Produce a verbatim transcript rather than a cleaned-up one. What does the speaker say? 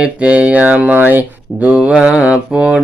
আমায় দোয়া।